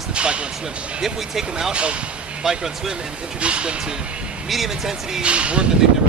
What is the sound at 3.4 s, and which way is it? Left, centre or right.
Speech, right.